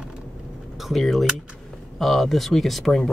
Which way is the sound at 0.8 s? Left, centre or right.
Centre.